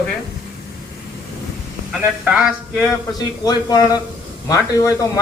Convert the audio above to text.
છે. અને ટાસ કે પછી કોઈ પણ માટી હોય તો.